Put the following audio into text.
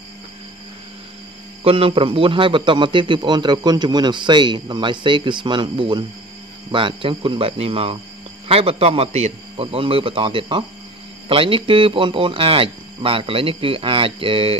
គុណនឹង9ហើយបន្តមកទៀតគឺបងប្អូនត្រូវគុណជាមួយនឹង C តម្លៃ C គឺស្មើនឹង4បាទអញ្ចឹងគុណបែបនេះមកហើយបន្តមកទៀតបងប្អូនមើលបន្តទៀតមកកន្លែងនេះគឺបងប្អូនអាចបាទកន្លែងនេះគឺអាច។